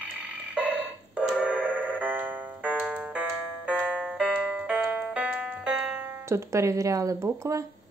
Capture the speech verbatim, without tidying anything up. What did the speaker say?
Тут перевіряли букви.